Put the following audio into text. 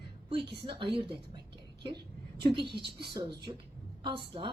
Bu ikisini ayırt etmek gerekir. Çünkü hiçbir sözcük asla